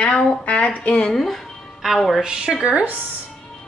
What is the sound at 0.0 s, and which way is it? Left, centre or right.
A woman's voice, left.